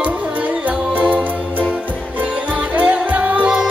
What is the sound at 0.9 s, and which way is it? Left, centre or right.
Music, right.